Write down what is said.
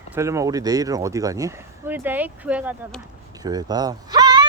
세림아, 우리 내일은 어디 가니? 우리 내일 교회 가잖아. 교회가.